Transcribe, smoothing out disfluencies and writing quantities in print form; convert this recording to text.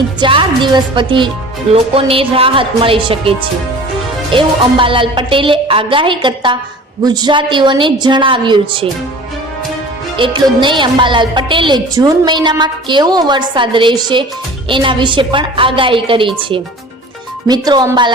4 દિવસ પછી લોકોને રાહત મળી શકે છે એવું અંબાલાલ પટેલે આગાહી કરતા ગુજરાતીઓને જણાવ્યું છે. એટલું જ નહીં, અંબાલાલ પટેલે જૂન મહિનામાં કેવો વરસાદ રહેશે એના વિશે પણ આગાહી કરી છે. મિત્રો, અંબાલાલ.